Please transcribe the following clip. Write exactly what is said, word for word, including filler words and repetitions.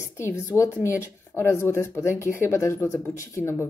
Steve złoty miecz oraz złote spodenki, chyba też złote buciki, no bo